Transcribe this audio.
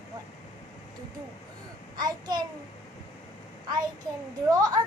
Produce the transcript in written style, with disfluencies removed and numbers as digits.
What to do. I can draw a